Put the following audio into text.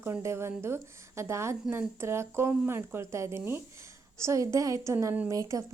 ಕೊಂಡೆ ಒಂದು. ಅದಾದ ನಂತರ ಕೋಂಬ್ ಮಾಡ್ಕೊಳ್ತಾ ಇದ್ದೀನಿ. ಸೊ ಇದೇ ಆಯಿತು ನನ್ನ ಮೇಕಪ್.